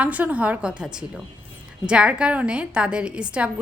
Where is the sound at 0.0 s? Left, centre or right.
Centre.